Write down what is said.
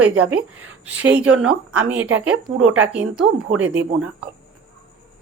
হয়ে যাবে, সেই জন্য আমি এটাকে পুরোটা কিন্তু ভরে দেব না।